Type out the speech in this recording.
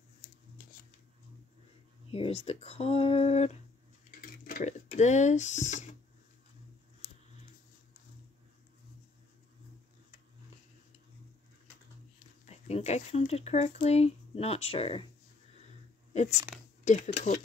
Here's the card for this. I think I counted correctly. Not sure. It's difficult.